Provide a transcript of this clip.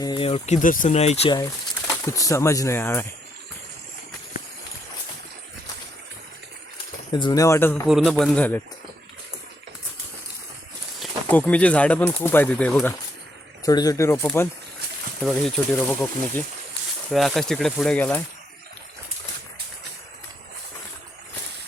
और किधर से नहीं चाय, कुछ समझ नहीं आ रहा है. हे जुन्या वाटा पूर्ण बंद झालेत. कोकमीची झाडं पण खूप आहेत तिथे बघा, छोटी छोटी रोपं पण. हे बघा, ही छोटी रोपं कोकमीची. तर आकाश तिकडे पुढे गेलाय.